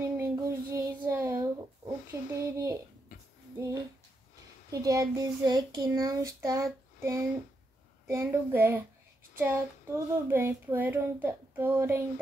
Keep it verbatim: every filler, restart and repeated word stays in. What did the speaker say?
Inimigos de Israel, o que diria, de, queria dizer que não está ten, tendo guerra. Está tudo bem, porém, porém.